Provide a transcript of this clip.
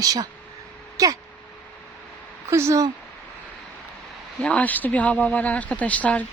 Aşağı. Gel. Kuzum. Yağışlı bir hava var arkadaşlar.